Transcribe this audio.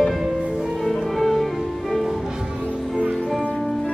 (no speech)